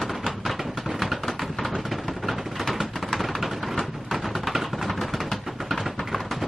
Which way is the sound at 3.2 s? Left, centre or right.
Centre.